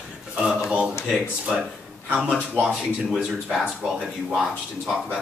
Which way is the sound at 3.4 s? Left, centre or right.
Centre.